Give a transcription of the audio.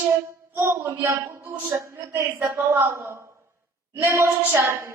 Полум'ям у душах людей запалало. Не мовчати.